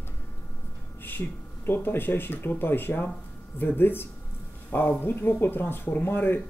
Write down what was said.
Și tot așa și tot așa, vedeți, a avut loc o transformare.